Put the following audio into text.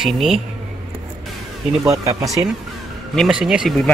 Sini ini buat kap mesin. Ini mesinnya si Bima.